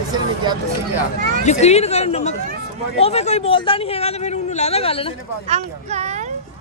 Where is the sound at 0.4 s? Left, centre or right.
Centre.